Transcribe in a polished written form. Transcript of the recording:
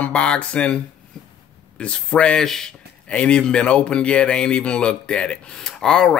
Unboxing. It's fresh. Ain't even been opened yet. Ain't even looked at it. All right.